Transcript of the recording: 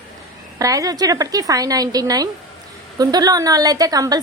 Price వచ్చేటప్పటికి 599. గుంటూరులో ఉన్న వాళ్ళైతే కంపల్సరీ.